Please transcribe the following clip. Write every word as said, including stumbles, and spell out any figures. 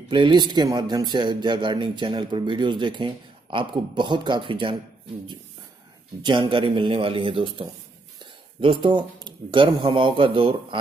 Playlist के माध्यम से अयोध्या गार्डनिंग चैनल पर वीडियोस देखें, आपको बहुत काफ़ी जान जानकारी मिलने वाली है। दोस्तों दोस्तों गर्म हवाओं का दौर।